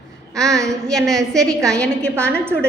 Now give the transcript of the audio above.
ஆ என்ன சரிக்கா, எனக்கு இப்போ அனுப்பிச்சி.